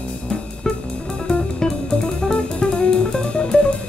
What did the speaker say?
(no speech)